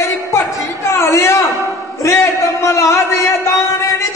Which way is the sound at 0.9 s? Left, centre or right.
Left.